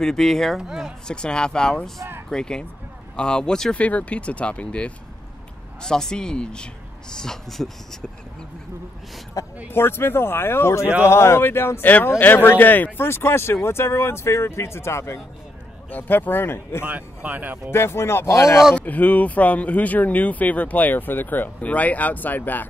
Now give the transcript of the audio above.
To be here, 6.5 hours. Great game. What's your favorite pizza topping, Dave? Sausage. Portsmouth, Ohio? Portsmouth, Ohio. All the way down south. Every game. First question, what's everyone's favorite pizza topping? Pepperoni. Pineapple. Definitely not pineapple. Who's your new favorite player for the Crew? Right outside back.